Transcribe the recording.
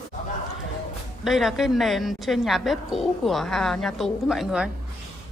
Đây là cái nền trên nhà bếp cũ của nhà tù của mọi người.